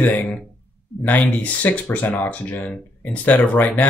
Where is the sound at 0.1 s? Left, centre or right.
Left.